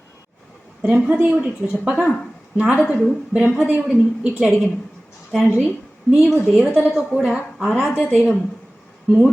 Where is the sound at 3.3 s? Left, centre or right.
Centre.